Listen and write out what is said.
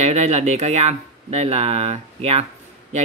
Đây là decagam, đây là gam.